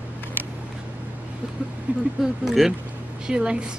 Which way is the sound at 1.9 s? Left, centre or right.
Right.